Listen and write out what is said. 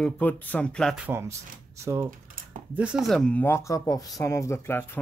Put some platforms. So this is a mock-up of some of the platforms.